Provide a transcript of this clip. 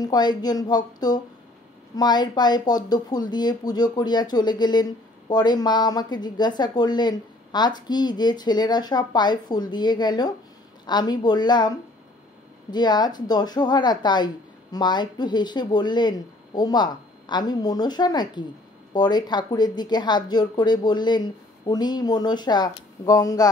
কয়েকজন ভক্ত মায়ের পায়ে পদ্ম ফুল দিয়ে পুজো করিয়া চলে গেলেন। পরে মা আমাকে জিজ্ঞাসা করলেন, আজ কি যে ছেলেরা সব পায়ে ফুল দিয়ে গেল? আমি বললাম যে আজ দশহরা তাই। মা একটু হেসে বললেন, ও মা, আমি মনসা নাকি? পরে ঠাকুরের দিকে হাত জোড় করে বললেন, উনিই মনসা গঙ্গা।